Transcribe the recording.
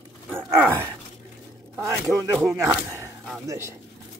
Ah, han kunde sjunga han, Anders.